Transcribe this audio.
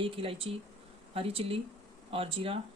एक इलायची, हरी चिल्ली और जीरा।